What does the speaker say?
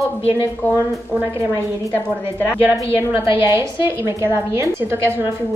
Viene con una cremallerita por detrás. Yo la pillé en una talla S y me queda bien. Siento que hace una figura.